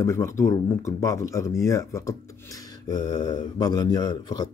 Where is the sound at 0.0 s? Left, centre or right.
Centre.